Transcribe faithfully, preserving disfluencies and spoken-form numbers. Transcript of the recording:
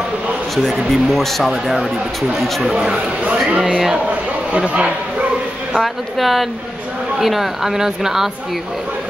So there can be more solidarity between each one of the occupants. Yeah, yeah. Beautiful. All right, look, uh, you know, I mean, I was going to ask you,